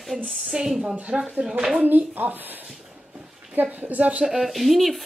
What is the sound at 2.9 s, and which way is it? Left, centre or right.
Dog, right.